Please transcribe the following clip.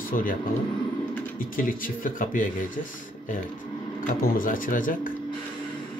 Sol yapalım. İkili çiftli kapıya geleceğiz. Evet. Kapımız açılacak.